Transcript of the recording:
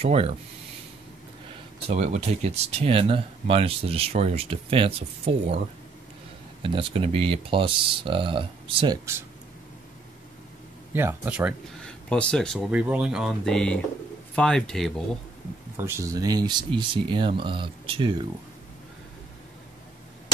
Destroyer. So it would take its 10 minus the destroyer's defense of 4, and that's going to be a plus 6. Yeah, that's right. Plus 6. So we'll be rolling on the 5 table versus an ECM of 2.